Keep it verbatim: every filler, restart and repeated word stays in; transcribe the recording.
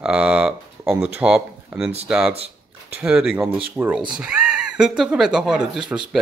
uh, on the top and then starts turning on the squirrels. Talk about the height of disrespect.